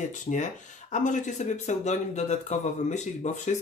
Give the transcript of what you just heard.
A możecie sobie pseudonim dodatkowo wymyślić, bo wszystko.